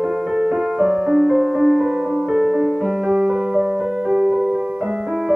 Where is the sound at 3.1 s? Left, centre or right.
Centre.